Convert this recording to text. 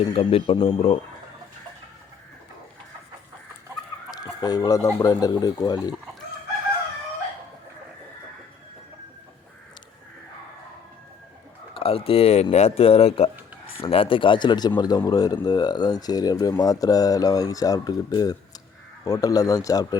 Complete பண்ணுவேன் bro. இப்போ இவ்வளோ தான் ப்ரோ என்கிட்ட இருக்கக்கூடிய கோழி. காலத்தையே நேற்று வேறு நேற்றே காய்ச்சல் அடித்த மாதிரி தான் ப்ரோ இருந்தது. அதான் சரி அப்படியே மாத்திரை எல்லாம் வாங்கி சாப்பிட்டுக்கிட்டு ஹோட்டலில் தான் சாப்பிட்டேன்.